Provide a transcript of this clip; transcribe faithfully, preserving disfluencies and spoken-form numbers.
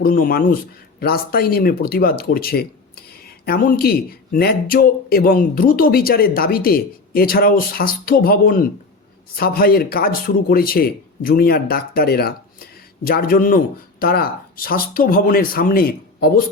পূর্ণ মানুষ রাস্তায় নেমে প্রতিবাদ করছে। এমনকি ন্যায্য এবং দ্রুত বিচারের দাবিতে এছাড়াও স্বাস্থ্য ভবন সাফাইয়ের কাজ শুরু করেছে জুনিয়র ডাক্তারেরা, যার জন্য তারা স্বাস্থ্য ভবনের সামনে অবস্থান।